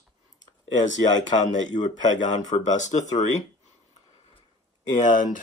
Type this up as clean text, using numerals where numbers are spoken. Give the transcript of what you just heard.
as the icon that you would peg on for best of three. And